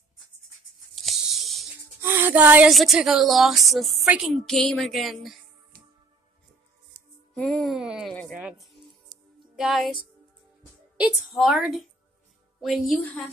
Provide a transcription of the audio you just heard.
Oh, guys, looks like I lost the freaking game again. Oh my god. Guys, it's hard when you have